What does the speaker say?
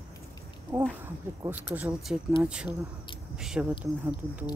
О, абрикоска желтеть начала. Вообще в этом году долго.